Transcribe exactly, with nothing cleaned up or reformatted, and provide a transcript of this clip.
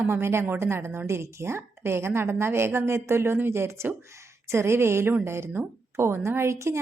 അമ്മമ്മേന്റെ അങ്ങോട്ട് നടന്നുകൊണ്ടിരിക്കുക. വേഗം നടന്നാൽ വേഗം അങ്ങ് എത്തുമല്ലോ എന്ന് വിചാരിച്ചു. ചെറിയ വെയിലും ഉണ്ടായിരുന്നു. പോകുന്ന വഴിക്ക്.